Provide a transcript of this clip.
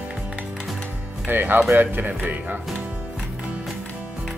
Hey, how bad can it be, huh?